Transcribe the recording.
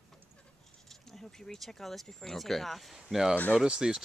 I hope you recheck all this before you take off. Now notice these